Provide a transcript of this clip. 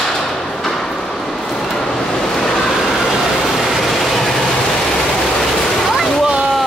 우와.